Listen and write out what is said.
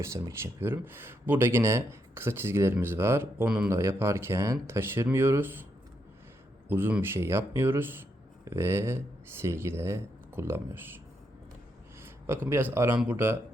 Göstermek için yapıyorum. Burada yine kısa çizgilerimiz var. Onun da yaparken taşırmıyoruz. Uzun bir şey yapmıyoruz ve silgi de kullanmıyoruz. Bakın biraz aram burada.